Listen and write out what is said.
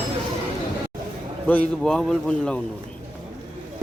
Bro, ఇది బాహుబలి పుంజులా ఉంది bro.